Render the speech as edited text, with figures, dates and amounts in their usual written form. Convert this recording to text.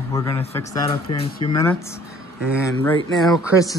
We're gonna fix that up here in a few minutes. And right now, Chris